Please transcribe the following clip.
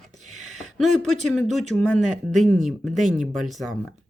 Ну і потім ідуть у мене денні бальзами.